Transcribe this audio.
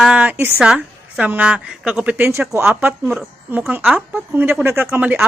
Isa sa mga kakompetensya ko, apat, mukhang apat, kung hindi ako nagkakamali.